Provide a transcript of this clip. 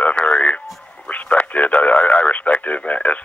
A very respected. I respect him as